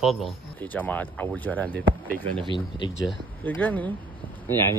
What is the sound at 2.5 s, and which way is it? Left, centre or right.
Speech, centre.